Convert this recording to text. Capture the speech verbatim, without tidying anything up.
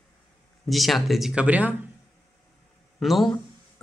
десятое декабря, но